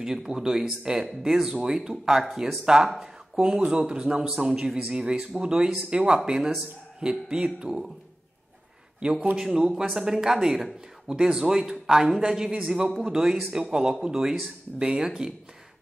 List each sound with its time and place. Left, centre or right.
0.0 s speech: centre
9.3 s speech: centre
14.8 s speech: centre